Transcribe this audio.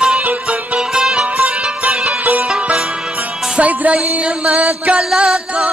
سید رحیم کلا.